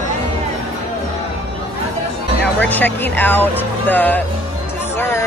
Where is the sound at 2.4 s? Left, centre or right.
Centre.